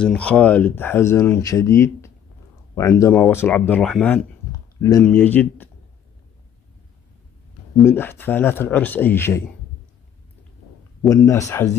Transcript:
خالد حزن شديد، وعندما وصل عبد الرحمن لم يجد من احتفالات العرس أي شيء، والناس حزين.